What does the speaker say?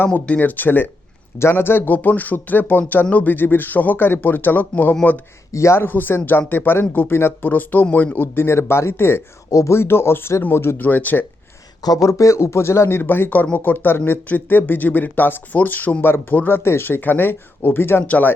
উদ্দিনের ছেলে। জানা যায়, গোপন সূত্রে ৫৫ বিজিবির সহকারী পরিচালক মোহাম্মদ ইয়ার হোসেন জানতে পারেন গোপীনাথপুরস্থ মঈন উদ্দিনের বাড়িতে অবৈধ অস্ত্রের মজুদ রয়েছে। খবর পেয়ে উপজেলা নির্বাহী কর্মকর্তার নেতৃত্বে বিজিবির টাস্কফোর্স সোমবার ভোররাতে সেখানে অভিযান চালায়।